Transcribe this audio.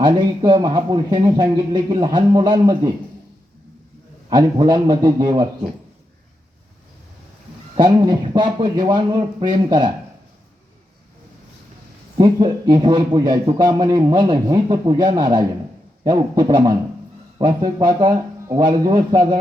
अनेक महापुरुषांनी सांगितले की लहान मुलांमध्ये आणि फुलांमध्ये देव असतो. कारण निष्पाप जीवांवर प्रेम करा, तीच ईश्वर पूजा आहे. तुका म्हणे मन हीच पूजा नारायण, या उक्तीप्रमाणे वास्तविक पाहता वाढदिवस साजरा.